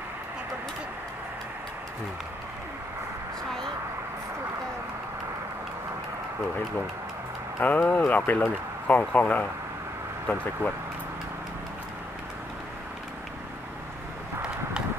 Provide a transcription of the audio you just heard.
แต่กดไม่ติด ใช้ สูตรเดิม เออให้ลง เออเอาเป็นแล้วเนี่ยคล่องคล่องแล้วตอนใส่ขวด